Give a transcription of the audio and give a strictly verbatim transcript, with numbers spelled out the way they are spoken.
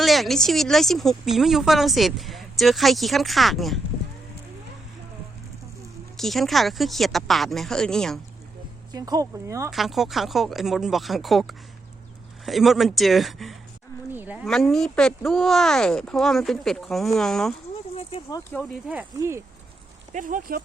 แรกในชีวิตเลย สิบหก ปีมาอยู่ฝรั่งเศส เจอไข่ขี้คันคากเนี่ย ขี้คันคากก็คือเขียดตะปาดไหมเขาเอิ้นอีหยัง เคียงโคกแบบนี้เนาะ คางคกคางคกไอ้มดมันบอกคางคก ไอ้มดมันเจอ มันมีเป็ดด้วย เพราะว่ามันเป็นเป็ดของเมืองเนาะ โอ้ยทำไมเป็ดหัวเขียวดีแท้พี่ เป็ดหัวเขียว